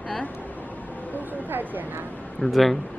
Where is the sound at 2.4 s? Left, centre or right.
Centre.